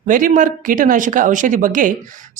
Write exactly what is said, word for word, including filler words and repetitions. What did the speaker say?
ವೆರಿಮಾರ್ಕ್ ಕೀಟನಾಶಕ ಔಷಧಿ ಬಗ್ಗೆ.